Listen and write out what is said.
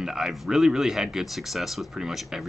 I've really, really had good success with pretty much every